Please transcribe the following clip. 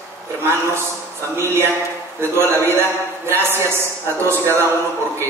Hermanos, familia de toda la vida, gracias a todos y cada uno porque